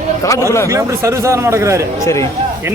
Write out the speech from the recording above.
காட்டுக்குள்ள கிலோமீட்டர் சர்வசாதாரணம் நடக்கிறாரு. சரி.